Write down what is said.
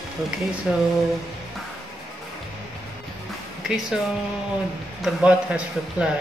Okay, so the bot has replied.